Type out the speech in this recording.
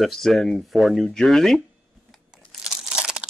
Josephson for New Jersey.